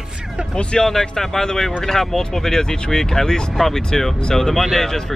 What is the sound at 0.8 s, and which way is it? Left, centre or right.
Speech, centre.